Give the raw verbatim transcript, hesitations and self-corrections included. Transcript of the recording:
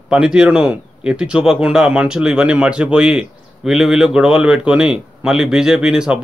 పనితీరును ఎత్తి చూపకుండా మనుషులు ఇవన్నీ మర్చిపోయి వీళ్ళు వీళ్ళు గొడవలు పెట్టుకొని మళ్ళీ బీజేపీని సపోర్ట్.